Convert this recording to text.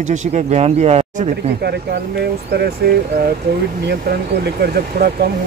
जोशी का एक बयान भी आया है, देखते हैं। कार्यकाल में उस तरह से कोविड नियंत्रण को लेकर जब थोड़ा कम।